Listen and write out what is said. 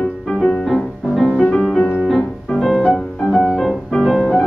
(no speech)